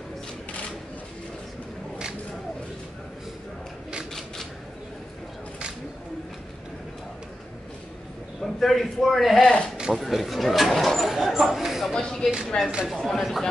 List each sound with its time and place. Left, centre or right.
8.4 s a man's voice: centre
11.9 s speech: centre